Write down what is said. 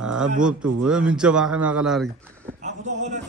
Ha, bo'pti, bu muncha vahima qilar. Ha, xudo xohlasa.